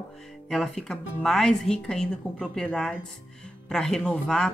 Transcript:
Ela fica mais rica ainda com propriedades para renovar.